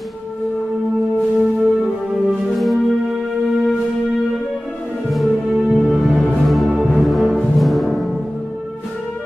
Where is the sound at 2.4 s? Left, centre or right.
Centre.